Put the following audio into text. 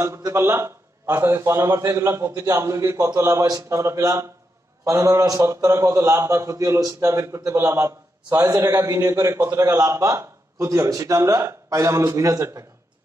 করতে পারলাম। অর্থাৎ ক নম্বর থেকে পেলাম প্রতিটি আমলকি কত লাভ হয় সেটা আমরা পেলাম। ক নম্বর আমরা শতকরা কত লাভ বা ক্ষতি হলো সেটা বের করতে পারলাম। আর 6000 টাকা বিনিয়োগ করে কত টাকা লাভ বা ক্ষতি হবে সেটা আমরা পাইলাম হলো 2000 টাকা।